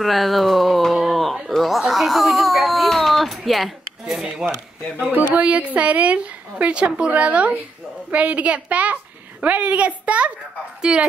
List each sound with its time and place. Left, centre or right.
0.0 s speech: centre
0.9 s a sound: centre
1.5 s baby cry: centre
4.1 s speech: centre
5.3 s a woman's voice: right